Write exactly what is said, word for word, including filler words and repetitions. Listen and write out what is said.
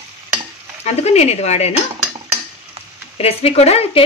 అందుకు నేను ఇది వాడాను. రెసిపీ కూడా.